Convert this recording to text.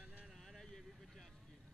अनार है, ये भी 50 की।